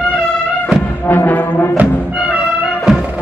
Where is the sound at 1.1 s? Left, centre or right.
Left.